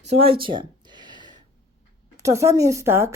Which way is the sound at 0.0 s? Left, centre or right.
Right.